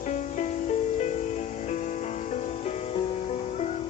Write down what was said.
(no speech)